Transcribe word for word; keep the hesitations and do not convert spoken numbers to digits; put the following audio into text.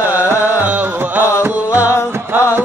Allah.